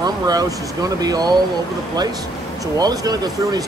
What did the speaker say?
Roush is going to be all over the place. So Wally's going to go through and he's